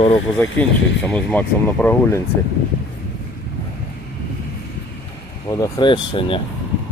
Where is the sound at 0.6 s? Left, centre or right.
Centre.